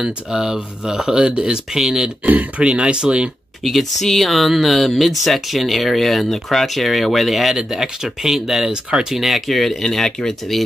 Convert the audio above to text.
Of the hood is painted pretty nicely. You can see on the midsection area and the crotch area where they added the extra paint that is cartoon accurate and accurate to the